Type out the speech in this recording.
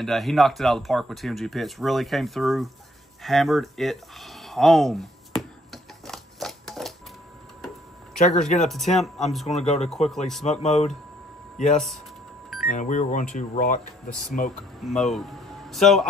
And he knocked it out of the park with TMG Pits. Really came through, hammered it home. Checker's getting up to temp. I'm just going to go to quickly smoke mode. Yes. And we are going to rock the smoke mode. So.